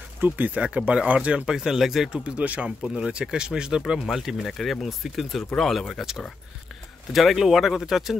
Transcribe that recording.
Two piece, একেবারে original Pakistan luxury two পিসগুলো সম্পূর্ণ রয়েছে কাশ্মীর সুতার উপরে মাল্টি মিনাকারি এবং সিকোয়েন্সের উপরে অল ওভার কাজ করা। তো যারা এগুলো অর্ডার করতে চাচ্ছেন,